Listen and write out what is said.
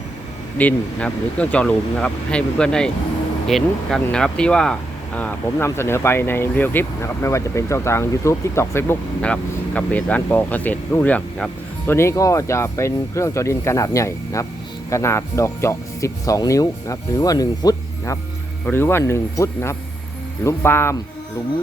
ดินนะครับหรือเครื่องเจาะหลุมนะครับให้เพื่อนๆได้เห็นกันนะครับที่ว่า ผมนำเสนอไปในเรียวคลิปนะครับไม่ว่าจะเป็นช่องทาง YouTube TikTok Facebook นะครับกับเพจร้านปอเกษตรรุ่งเรืองนะครับตัวนี้ก็จะเป็นเครื่องเจาะดินขนาดใหญ่นะครับขนาดดอกเจาะ 12 นิ้วนะครับหรือว่า 1 ฟุตนะครับหรือว่า 1 ฟุตนะครับ หลุมปาล์มหลุม